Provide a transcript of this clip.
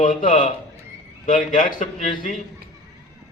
అంతా దానికి యాక్సెప్ట్ చేసి.